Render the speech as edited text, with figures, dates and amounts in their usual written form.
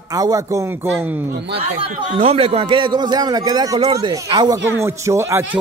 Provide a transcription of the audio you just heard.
Agua con mate. No, hombre, con aquella, ¿cómo se llama? La que da color de agua con achote.